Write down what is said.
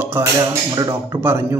ഖാല, നമ്മുടെ ഡോക്ടർ പറഞ്ഞു.